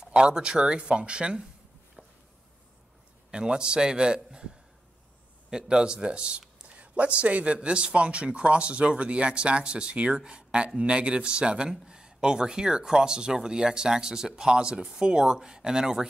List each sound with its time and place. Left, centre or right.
0.0 s speech: centre
3.3 s speech: centre
5.5 s speech: centre